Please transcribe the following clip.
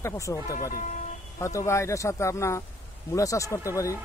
একটা ফসল করতে পারি, হয়তো বা এটার সাথে আপনার মূলা চাষ করতে পারি।